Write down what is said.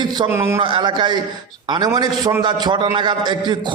সংলগ্ন এলাকায় আনুমানিক সন্ধ্যা 6টা নাগাদ একটি।